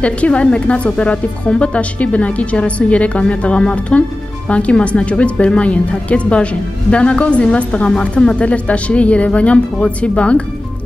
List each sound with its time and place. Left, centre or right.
0.0 s speech: left